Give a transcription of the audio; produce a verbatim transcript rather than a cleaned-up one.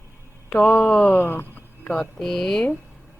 ট, টতে।